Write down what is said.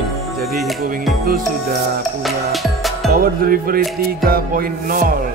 Jadi Hipowing itu sudah punya power delivery 3.0.